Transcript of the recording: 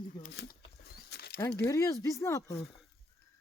Gördüm. Yani görüyoruz, biz ne yapalım?